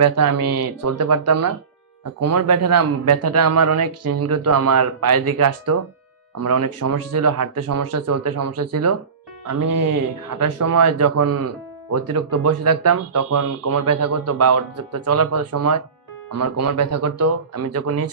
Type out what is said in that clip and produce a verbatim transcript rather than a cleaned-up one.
ব্যথা, আমি চলতে পারতাম না। কোমর ব্যথাটা ব্যথাটা আমার অনেক শিনশিন করতো, আমার পায়ের দিকে আসতো। আমার অনেক সমস্যা ছিল, হাঁটতে সমস্যা, চলতে সমস্যা ছিল। আমি হাঁটার সময় যখন অতিরিক্ত বসে থাকতাম তখন কোমর ব্যথা করতো, বা অতিরিক্ত চলার পথের সময় আমার কোমর ব্যথা করতো। আমি যখন নিচে।